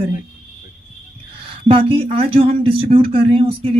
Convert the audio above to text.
करें। बाकी आज जो हम डिस्ट्रीब्यूट कर रहे हैं उसके लिए।